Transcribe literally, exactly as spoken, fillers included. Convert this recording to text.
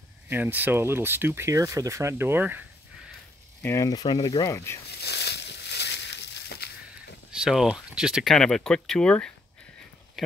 And so a little stoop here for the front door and the front of the garage. So just a kind of a quick tour.